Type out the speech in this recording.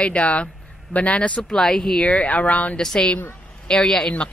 The banana supply here around the same area in